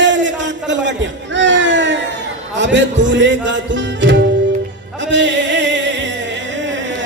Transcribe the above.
लेका अक्कल वाट्या. अबे तू ले का तू अबे.